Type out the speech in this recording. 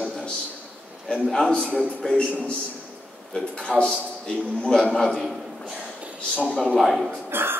Sadness and unswept patience that cast a muddy, somber light.